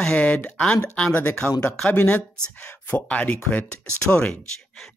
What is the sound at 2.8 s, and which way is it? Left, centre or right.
Speech, left.